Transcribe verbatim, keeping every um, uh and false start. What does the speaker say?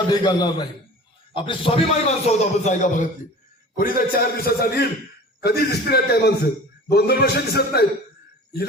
भीक घालणार नाही. आपली स्वाभिमानी माणसं होतो आपण सायगाव भागातली. कोणी जर चार दिवसाचा येईल, कधी दिसते नाहीत काही माणसं, दोन दोन वर्ष दिसत नाहीत.